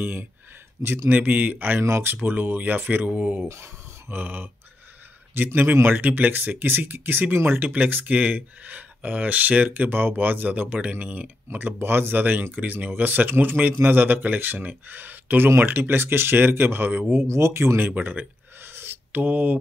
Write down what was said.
है। जितने भी आइनॉक्स बोलो या फिर वो जितने भी मल्टीप्लेक्स है, किसी किसी भी मल्टीप्लेक्स के शेयर के भाव बहुत ज़्यादा बढ़े नहीं है, मतलब बहुत ज़्यादा इंक्रीज़ नहीं होगा। सचमुच में इतना ज़्यादा कलेक्शन है तो जो मल्टीप्लेक्स के शेयर के भाव है वो क्यों नहीं बढ़ रहे? तो।